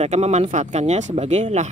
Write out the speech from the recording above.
Mereka memanfaatkannya sebagai lahan.